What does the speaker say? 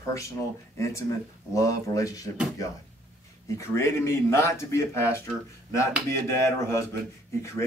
Personal, intimate love relationship with God. He created me not to be a pastor, not to be a dad or a husband. He created